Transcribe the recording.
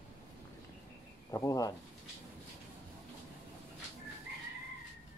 Trapuhan.